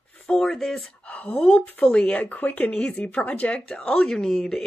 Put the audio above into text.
For this hopefully a quick and easy project, all you need